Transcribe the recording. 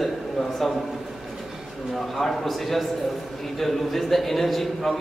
Some hard procedures, it loses the energy from.